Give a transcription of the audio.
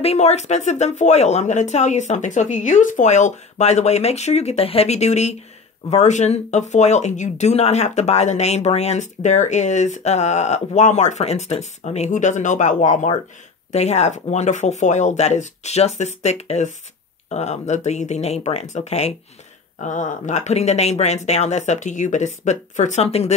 Be more expensive than foil. I'm going to tell you something. So if you use foil, by the way, make sure you get the heavy duty version of foil, and you do not have to buy the name brands. There is Walmart, for instance. I mean, who doesn't know about Walmart? They have wonderful foil that is just as thick as the name brands. Okay. I'm not putting the name brands down. That's up to you, but for something